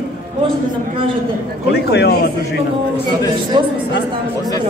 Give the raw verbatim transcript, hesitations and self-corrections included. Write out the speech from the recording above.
Možda da nam kažete Koliko je ova dužina? Što smo sve stavili unutra.